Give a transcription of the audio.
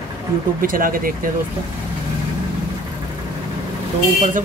YouTube भी चला के देखते हैं दोस्तों। तो ऊपर से।